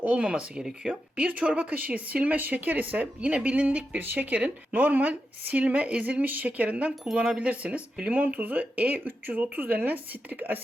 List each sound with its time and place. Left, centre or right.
0.0 s a woman's voice: right
3.2 s a woman's voice: right